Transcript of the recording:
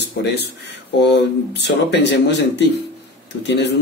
Por eso. O solo pensemos en ti. Tú tienes un